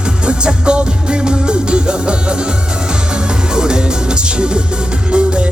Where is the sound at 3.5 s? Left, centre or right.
Right.